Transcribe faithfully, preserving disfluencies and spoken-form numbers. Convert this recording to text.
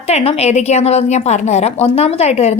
പത്തെണ്ണം ഏതൊക്കെയാണെന്നുള്ളത് ഞാൻ പറഞ്ഞുതരാം. ഒന്നാമതായിട്ട് വരുന്നത്.